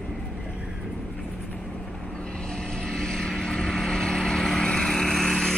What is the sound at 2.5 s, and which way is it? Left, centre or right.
Vehicle, centre.